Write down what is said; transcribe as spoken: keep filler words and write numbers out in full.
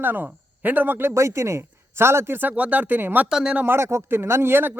ನಾನು ಹೆಂಡ್ರ ಮಕ್ಳಿಗೆ ಬೈತೀನಿ, ಸಾಲ ತೀರ್ಸಕ್ಕೆ ಒದ್ದಾಡ್ತೀನಿ, ಮತ್ತೊಂದೇನೋ ಮಾಡಕ್ಕೆ ಹೋಗ್ತೀನಿ. ನನಗೆ ಏನಕ್ಕೆ?